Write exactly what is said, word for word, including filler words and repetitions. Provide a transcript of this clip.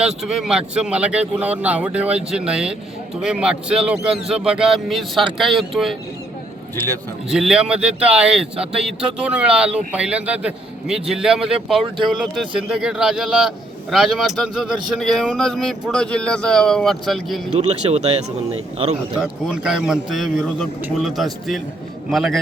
तुम्ही मागचं, मला काही कुणावर नावं ठेवायची नाही. तुम्ही मागच्या लोकांचं बघा, मी सारखा येतोय. जिल्ह्यात. जिल्ह्यामध्ये तर आहेच. आता इथं दोन वेळा आलो. पहिल्यांदा ते- मी जिल्ह्यामध्ये पाऊल ठेवलं ते सिंदखेड राजाला राजमातांचं दर्शन घेऊनच मी पुढं जिल्ह्यात अ, वाटचाल केली. दुर्लक्ष होत आहे असं म्हणणं आहे, आरोप होत आहे. आता कोण काय म्हणतंय, विरोधक बोलत असतील, मला काही.